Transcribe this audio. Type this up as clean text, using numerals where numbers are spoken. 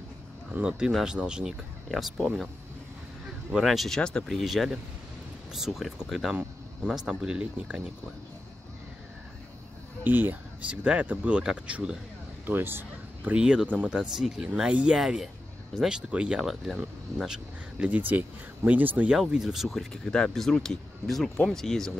Но ты наш должник. Я вспомнил. Вы раньше часто приезжали в Сухаревку, когда у нас там были летние каникулы. И всегда это было как чудо. То есть приедут на мотоцикле, на Яве. Вы знаете, что такое Ява для наших, для детей? Мы единственную Яву видели в Сухаревке, когда безрукий, безрук, помните, ездил?